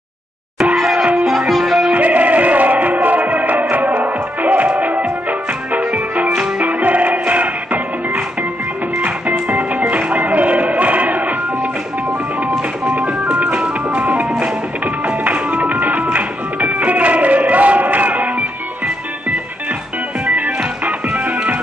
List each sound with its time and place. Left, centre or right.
0.7 s music: centre
2.0 s music: right
12.9 s music: right
20.2 s music: right